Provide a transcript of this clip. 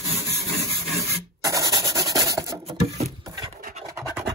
(no speech)